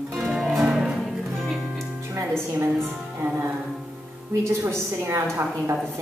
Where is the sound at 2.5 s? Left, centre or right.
Right.